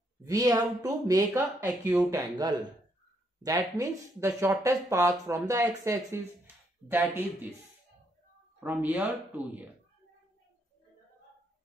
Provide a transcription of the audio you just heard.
We have to make a acute angle. That means the shortest path from the x-axis, that is this, from here to here.